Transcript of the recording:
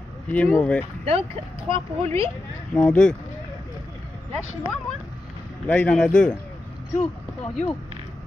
Il est mauvais. Donc, 3 pour lui. Non, deux. Là, chez moi, moi. Là, il en a deux. 2 for you.